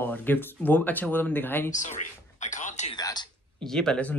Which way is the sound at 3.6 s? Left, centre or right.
Centre.